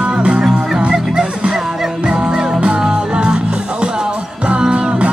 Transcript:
La la, it doesn't matter, la la la, oh well, la.